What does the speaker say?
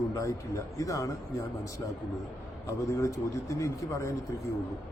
ഉണ്ടായിട്ടില്ല. ഇതാണ് ഞാൻ മനസ്സിലാക്കുന്നത്. അപ്പോൾ നിങ്ങളുടെ ചോദ്യത്തിന് എനിക്ക് പറയാൻ ഇത്രയ്ക്കേ ഉള്ളൂ.